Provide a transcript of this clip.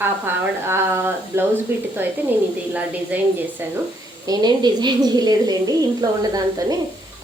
ఆ బ్లౌజ్ బిట్తో అయితే నేను ఇది ఇలా డిజైన్ చేశాను. నేనేం డిజైన్ చేయలేదులేండి, ఇంట్లో ఉన్న దాంతోనే.